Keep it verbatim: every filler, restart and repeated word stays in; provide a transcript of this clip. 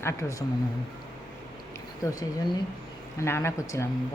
আঠেরোশো মনে হয়। তো সেই জন্যেই না না করছিলাম।